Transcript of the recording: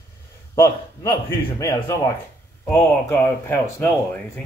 Like, not a huge amount. It's not like, oh, I've got a power smell or anything.